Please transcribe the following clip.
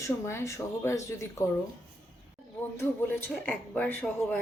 সময় সহবাস যদি করো, বন্ধু বলেছ একবার সহবাস।